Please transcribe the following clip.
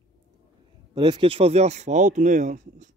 Parece que é de fazer asfalto, né?